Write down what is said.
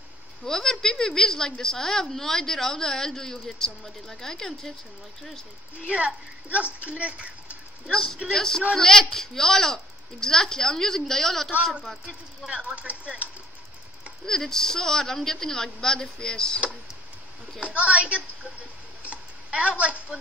Whoever PvPs like this, I have no idea how the hell do you hit somebody. Like, I can't hit him, like, seriously. Yeah, just click. Just click. Just YOLO. Click! YOLO! Exactly, I'm using the YOLO texture pack. What I said. Dude, it's so hard. I'm getting like bad FPS. Okay. No, I get good FPS. I have like